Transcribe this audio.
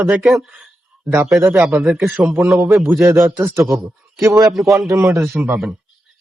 দেখেন, ধাপে ধাপে আপনাদেরকে সম্পূর্ণভাবে বুঝিয়ে দেওয়ার চেষ্টা করব কিভাবে আপনি কন্টেন্ট মনিটাইজেশন পাবেন।